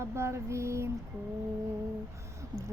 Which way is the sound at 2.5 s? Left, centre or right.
Right.